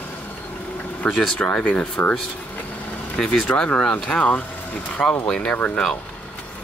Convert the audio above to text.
For just driving at first. And if he's driving around town, you'd probably never know.